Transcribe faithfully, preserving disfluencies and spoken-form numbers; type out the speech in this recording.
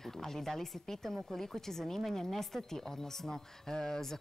Ali da li se pitamo koliko će zanimanja nestati, odnosno e, za